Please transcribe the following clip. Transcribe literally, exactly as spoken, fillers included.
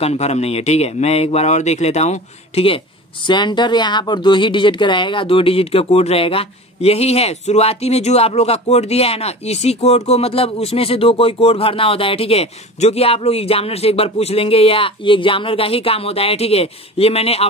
Confirm नहीं है, ठीक है। मैं एक बार और देख लेता हूँ, ठीक है। सेंटर यहाँ पर दो ही डिजिट का रहेगा, दो डिजिट का कोड रहेगा। यही है शुरुआती में जो आप लोग का कोड दिया है ना, इसी कोड को मतलब उसमें से दो कोई कोड भरना होता है, ठीक है, जो कि आप लोग एग्जामिनर से एक बार पूछ लेंगे या ये एग्जामिनर का ही काम होता है, ठीक है। ये मैंने।